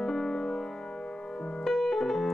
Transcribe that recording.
(no speech)